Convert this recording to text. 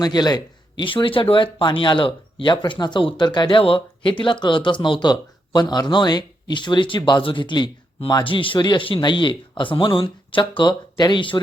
केलंय. ईश्वरीच्या डोळ्यात पाणी आलं. या प्रश्नाचं उत्तर काय द्यावं हे तिला कळतच नव्हतं. पण अर्णवने ईश्वरीची बाजू घेतली. माझी ईश्वरी अशी नाहीये असं म्हणून चक्क त्याने ईश्वरी.